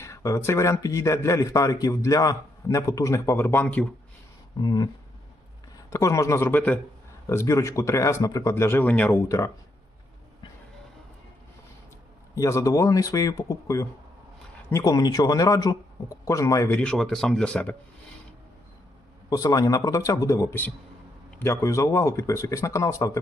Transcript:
Цей варіант підійде для ліхтариків, для непотужних павербанків. Також можна зробити збірочку 3S, наприклад, для живлення роутера. Я задоволений своєю покупкою. Нікому нічого не раджу, кожен має вирішувати сам для себе. Посилання на продавця буде в описі. Дякую за увагу, підписуйтесь на канал, ставте.